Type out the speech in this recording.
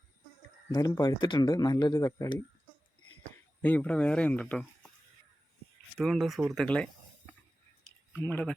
എന്തായാലും പഴുത്തിട്ടുണ്ട്, നല്ലൊരു തക്കാളി. ഇവിടെ വേറെ ഉണ്ട് കേട്ടോ. ഇതുകൊണ്ട് സുഹൃത്തുക്കളെ, നമ്മുടെ.